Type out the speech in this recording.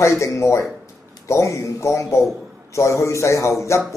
規定外，黨員幹部在去世後一般。